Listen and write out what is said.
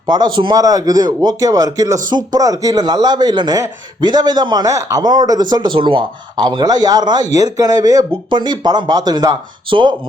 படம் சுமாராக இருக்குது, ஓகேவா இருக்குது, இல்லை சூப்பராக இருக்குது, இல்லை நல்லாவே இல்லைன்னு விதவிதமான அவனோட ரிசல்ட்டை சொல்லுவான். அவங்கெல்லாம் யாருன்னா ஏற்கனவே புக் பண்ணி படம் பார்த்தவங்க தான். ஸோ.